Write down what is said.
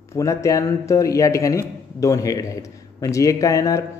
पुन्हा त्यानंतर या ठिकाणी दोन हेड आहेत, म्हणजे एक काय येणार?